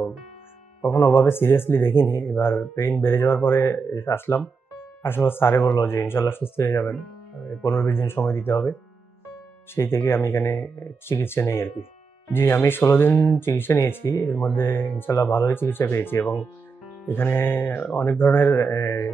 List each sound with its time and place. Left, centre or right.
0.8 s speech: left
9.8 s speech: left